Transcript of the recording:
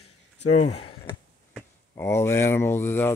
So all the animals is out.